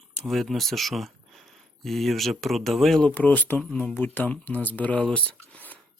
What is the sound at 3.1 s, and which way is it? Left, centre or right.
Speech, left.